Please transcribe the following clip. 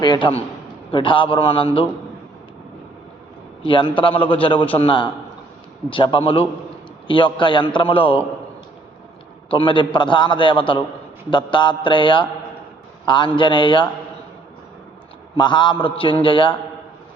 పీఠం పిఠాపురమునందు యంత్రములకు జరుగుచున్న జపములు. ఈ యొక్క యంత్రములో 9 ప్రధాన దేవతలు: దత్తాత్రేయ, ఆంజనేయ, మహామృత్యుంజయ,